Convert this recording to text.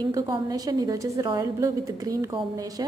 Pink combination. ఇది వచ్చేసి royal blue with green combination.